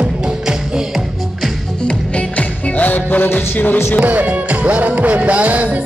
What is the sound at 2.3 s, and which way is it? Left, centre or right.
Music, left.